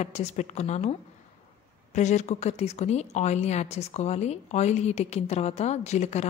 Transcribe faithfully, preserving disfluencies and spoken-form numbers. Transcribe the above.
Cut చేసి పెట్టుకున్నాను. Pressure cooker తీసుకొని ఆయిల్ని యాడ్ చేసుకోవాలి. ఆయిల్ హీట్ ఎక్కిన తర్వాత జీలకర్ర.